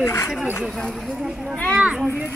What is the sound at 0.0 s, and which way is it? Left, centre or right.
Speech, left.